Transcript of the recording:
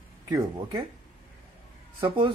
cube. Okay, suppose.